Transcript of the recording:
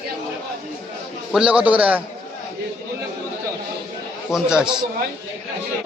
করলে কত করে? 50।